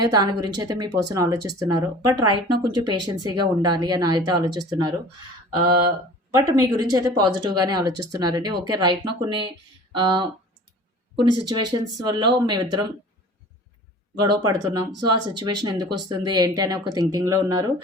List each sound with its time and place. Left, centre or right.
0.0 s speech: centre
6.3 s speech: centre
14.4 s speech: centre